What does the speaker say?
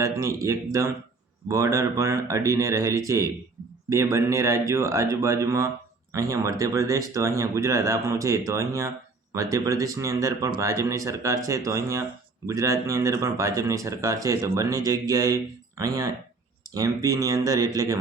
ગુજરાતની એકદમ બોર્ડર પણ અડીને રહેલી છે. બંને રાજ્યો આજુબાજુમાં, અહીંયા મધ્યપ્રદેશ તો અહીંયા ગુજરાત આપણું છે. તો અહીંયા મધ્યપ્રદેશની અંદર પણ ભાજપની સરકાર છે, તો અહીંયા ગુજરાતની અંદર પણ ભાજપની સરકાર છે. તો બંને જગ્યાએ અહીંયા એમપીની અંદર એટલે કે.